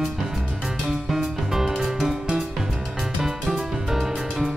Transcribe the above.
(no speech)